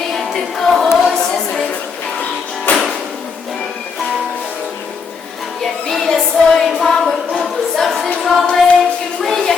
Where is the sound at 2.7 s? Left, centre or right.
Left.